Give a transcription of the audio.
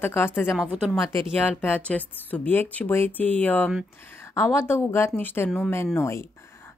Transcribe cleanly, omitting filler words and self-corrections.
Că astăzi am avut un material pe acest subiect și băieții au adăugat niște nume noi.